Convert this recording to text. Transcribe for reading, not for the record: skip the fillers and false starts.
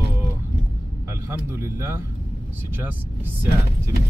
Альхамдулилля, сейчас вся территория.